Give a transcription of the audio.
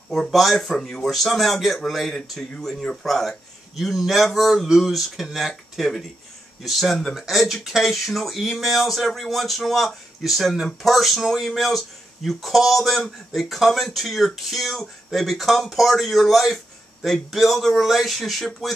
or buy from you or somehow get related to you and your product, you never lose connectivity. You send them educational emails every once in a while. You send them personal emails. You call them. They come into your queue. They become part of your life. They build a relationship with